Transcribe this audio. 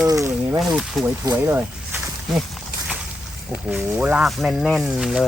เห็นไหมหลุดสวยๆเลย นี่ โอ้โหรากแน่นๆเลย